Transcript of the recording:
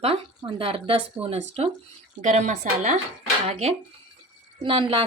ಒಂದು ಅರ್ಧ ಸ್ಪೂನಷ್ಟು ಗರಂ ಮಸಾಲ. ಹಾಗೆ ನಾನು.